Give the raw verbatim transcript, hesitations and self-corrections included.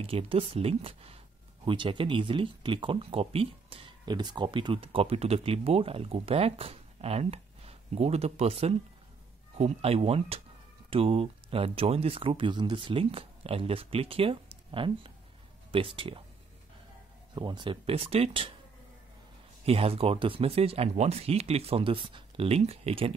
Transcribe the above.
Get this link, which I can easily click on copy. It is copy to copy to the clipboard. I'll go back and go to the person whom I want to uh, join this group using this link. I'll just click here and paste here. So once I paste it, he has got this message, and once he clicks on this link, he can